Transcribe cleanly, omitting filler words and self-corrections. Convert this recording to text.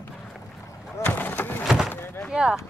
Yeah.